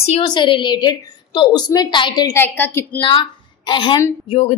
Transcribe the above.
SEO से related, तो उसमें टाइटल टैग का कितना अहम योगदान।